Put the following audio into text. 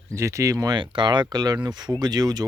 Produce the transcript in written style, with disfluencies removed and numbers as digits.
જેથી મોય કાળા કલરનું ફૂગ જેવું જોવા.